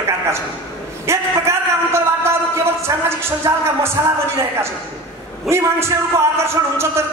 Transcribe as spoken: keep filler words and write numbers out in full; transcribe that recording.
प्रकारका छन्। एक प्रकारका अन्तर्वार्ताहरू केवल सामाजिक सञ्जालका मसाला बनिरहेका छन्। उनी मान्छेहरूको आकर्षण हुन्छ, तर।